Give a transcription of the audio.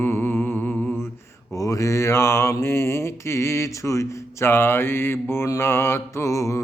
ওহে আমি কিছুই চাইব না তো।